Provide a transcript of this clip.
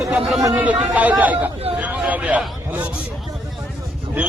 त्यांचं म्हणणं देखील काय ते ऐका.